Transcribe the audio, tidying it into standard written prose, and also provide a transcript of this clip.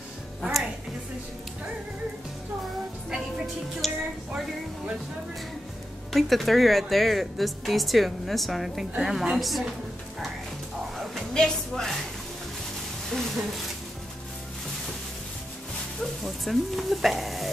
All right, I guess I should start. Any particular order? Whichever. I think the three right there, these two, and this one, I think Grandma's. All right, I'll open this one. What's in the bag?